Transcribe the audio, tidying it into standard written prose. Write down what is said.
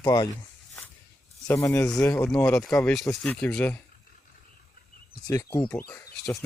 Це в мене з одного радка вийшло стільки вже цих купок.